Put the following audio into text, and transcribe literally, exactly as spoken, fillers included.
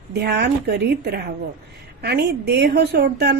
ध्यान करीत राहावं. आणि देह सोडताना.